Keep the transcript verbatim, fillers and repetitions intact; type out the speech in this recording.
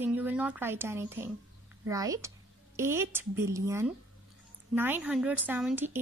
You will not write anything, right? eight billion nine hundred seventy-eight.